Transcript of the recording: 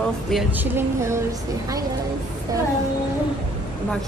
We are chilling here. Say hi guys. Hello.